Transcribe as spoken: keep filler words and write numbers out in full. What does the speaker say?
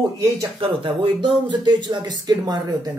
यही चक्कर होता है, वो एकदम से तेज चला के स्किड मार रहे होते हैं।